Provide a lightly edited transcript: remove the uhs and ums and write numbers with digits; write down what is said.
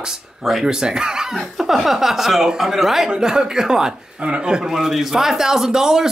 Right. You were saying. So I'm gonna right? No, come on. I'm gonna open one of these. $5,000?